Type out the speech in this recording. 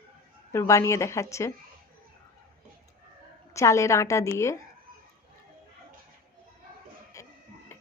বানিয়ে দেখাচ্ছে চালের আটা দিয়ে।